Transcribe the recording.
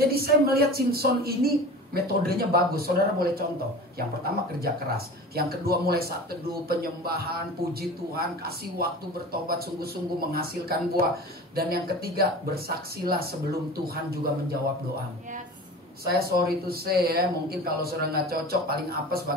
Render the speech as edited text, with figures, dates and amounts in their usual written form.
Jadi saya melihat Simson ini metodenya bagus. Saudara boleh contoh. Yang pertama kerja keras. Yang kedua mulai saat teduh, penyembahan, puji Tuhan, kasih waktu bertobat sungguh-sungguh menghasilkan buah. Dan yang ketiga, bersaksilah sebelum Tuhan juga menjawab doa. Yes. Saya sorry to say ya, mungkin kalau saudara nggak cocok paling apes.